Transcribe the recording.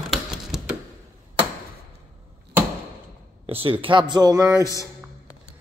You'll see the cab's all nice.